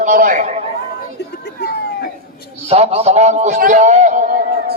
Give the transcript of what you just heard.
आहे. समान कुस्ती आहे.